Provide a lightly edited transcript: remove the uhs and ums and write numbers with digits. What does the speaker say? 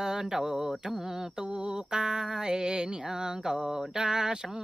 nraum rooj tu qab niam nkaus nrab seev.